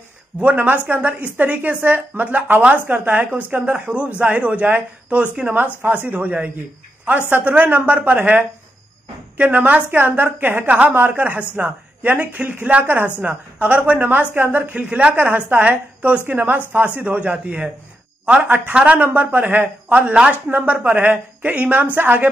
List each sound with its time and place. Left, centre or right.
0.4 s a man's voice: right
6.0 s a woman's voice: right
9.4 s a woman's voice: right
11.5 s a woman's voice: right
16.3 s a woman's voice: right
19.0 s a woman's voice: right